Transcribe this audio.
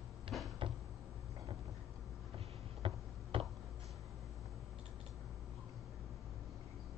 (no speech)